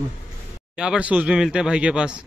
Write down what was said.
यहाँ पर शूज़ भी मिलते हैं भाई के पास।